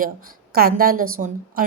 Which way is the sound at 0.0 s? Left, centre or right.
Right.